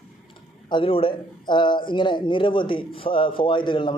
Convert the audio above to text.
അതിലൂടെ ഇങ്ങനെ നിരവധി ഫവായിദുകൾ നമ്മൾ.